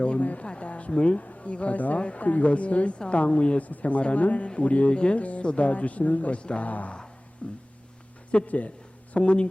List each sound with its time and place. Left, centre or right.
0.0 s speech: left
3.7 s speech: left
6.7 s speech: left
7.4 s speech: left